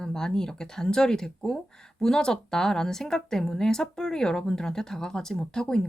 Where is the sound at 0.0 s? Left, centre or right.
Centre.